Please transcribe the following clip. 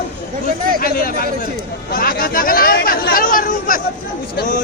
गडबड नाही, गडबड नाही करायची.